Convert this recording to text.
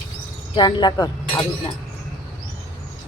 ચાંદલા કર આવી રીતના.